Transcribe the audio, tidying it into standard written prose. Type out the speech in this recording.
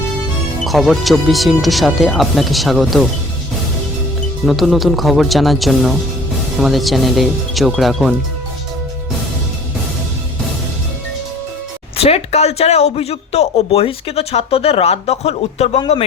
খবর 24 ইন্টুর সাথে আপনাকে স্বাগত। নতুন নতুন খবর জানার জন্য আমাদের চ্যানেলে চোখ রাখুন। থ্রেট কালচারে অভিযুক্ত ও বহিষ্কৃত ছাত্রদের রাত দখল উত্তরবঙ্গ।